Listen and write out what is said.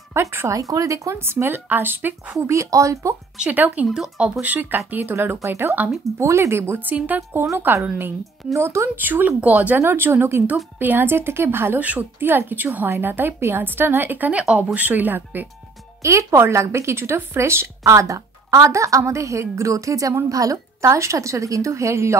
বা ট্রাই করে দেখুন, স্মেল আসবে খুবই অল্প, সেটাও কিন্তু অবশ্যই কাটিয়ে তোলার উপায়টাও আমি বলে দেবো, চিন্তার কোনো কারণ নেই। নতুন চুল গজানোর জন্য কিন্তু পেঁয়াজের থেকে ভালো সত্যি আর কিছু হয় না, তাই পেঁয়াজটা না এখানে অবশ্যই লাগবে। এরপর লাগবে কিছুটা ফ্রেশ আদা। আদা আমাদের হেয়ার গ্রোথে যেমন ভালো, তার সাথে সাথে কিন্তু হেয়ার